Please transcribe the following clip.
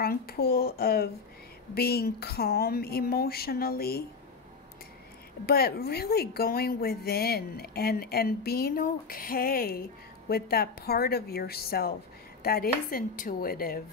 Pull of being calm emotionally, but really going within and being okay with that part of yourself that is intuitive.